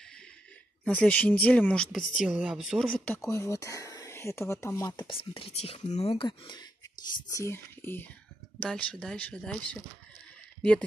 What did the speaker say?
На следующей неделе, может быть, сделаю обзор вот такой вот этого томата. Посмотрите, их много в кисти. И дальше, дальше, дальше. Веточки.